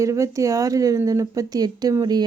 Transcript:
26-38 முடிய.